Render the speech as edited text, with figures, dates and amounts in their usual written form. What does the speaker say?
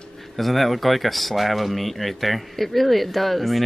Doesn't that look like a slab of meat right there? It really does.